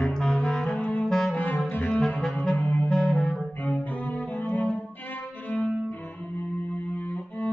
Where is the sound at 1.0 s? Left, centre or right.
Centre.